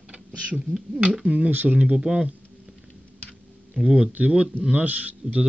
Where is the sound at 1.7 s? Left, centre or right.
Right.